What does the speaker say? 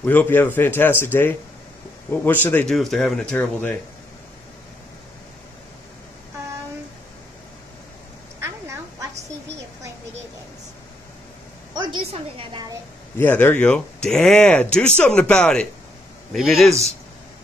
We hope you have a fantastic day. What should they do if they're having a terrible day? I don't know. Watch TV or play video games. Or do something about it. Yeah, there you go. Yeah, do something about it. Maybe it is.